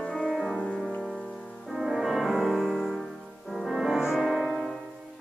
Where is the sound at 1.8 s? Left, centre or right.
Centre.